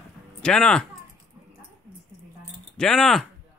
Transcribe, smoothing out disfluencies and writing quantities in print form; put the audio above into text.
Jenna! Jenna!